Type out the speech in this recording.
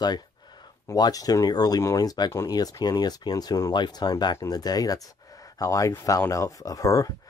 I watched her in the early mornings back on ESPN, ESPN2, and Lifetime back in the day. That's how I found out of her.